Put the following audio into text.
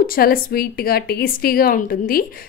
చాలా స్వీట్గా టేస్టీగా ఉంటుంది.